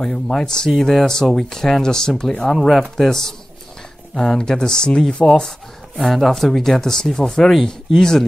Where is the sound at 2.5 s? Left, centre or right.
Centre.